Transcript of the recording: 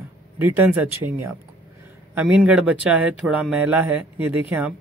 Returns अच्छे होंगे आपको। अमीनगढ़ बच्चा है, थोड़ा मैला है, ये देखें आप।